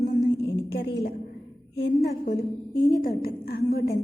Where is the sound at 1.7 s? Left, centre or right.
Left.